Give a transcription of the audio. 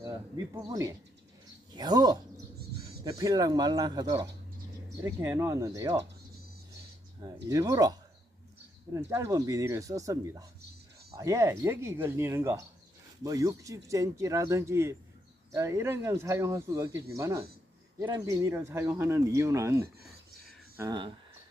밑부분이 겨우 덮일랑 말랑 하도록 이렇게 해 놓았는데요. 일부러 이런 짧은 비닐을 썼습니다. 아예 여기 걸리는 거 뭐 60cm라든지 이런 건 사용할 수가 없겠지만은 이런 비닐을 사용하는 이유는